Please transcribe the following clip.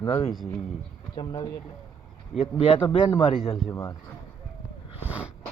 નવી છે ઈ. ચમ નવી એટલે? એક બે તો બેન્ડ મારી જલશે મારે.